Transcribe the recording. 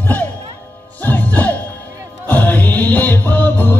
अहिले।